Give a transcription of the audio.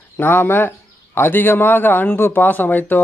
நாம் அதிகமாக அன்பு பாசம் வைத்தோம்.